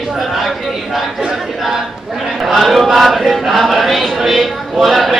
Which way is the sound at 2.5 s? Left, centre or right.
Centre.